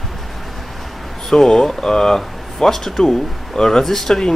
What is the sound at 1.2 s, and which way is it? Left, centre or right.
Speech, centre.